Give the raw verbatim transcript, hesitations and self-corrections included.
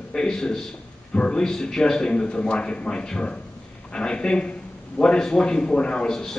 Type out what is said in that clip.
Basis for at least suggesting that the market might turn. And I think what it's looking for now is a